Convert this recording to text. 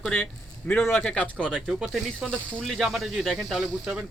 করে মিরর ওয়ার্কের কাজ করা থাকছে। উপর থেকে নিচ পর্যন্ত ফুললি জামাটা যদি দেখেন তাহলে বুঝতে পারবেন।